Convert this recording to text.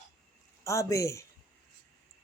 Abe.